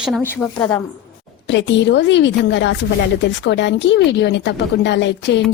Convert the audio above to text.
శుభప్రదం. ప్రతిరోజు ఈ విధంగా రాశి ఫలాలు తెలుసుకోవడానికి వీడియోని తప్పకుండా లైక్ చేయండి.